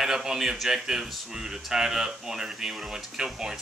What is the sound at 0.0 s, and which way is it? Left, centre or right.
A man's voice, centre.